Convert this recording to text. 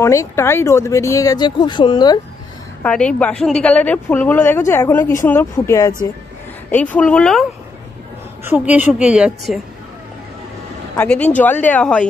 অনেকটাই রোদ বেরিয়ে গেছে, খুব সুন্দর। আর এই বাসন্তী কালারের ফুলগুলো দেখেছো এখনো কি সুন্দর ফুটে আছে। এই ফুলগুলো শুকিয়ে শুকিয়ে যাচ্ছে, আগের দিন জল দেওয়া হয়।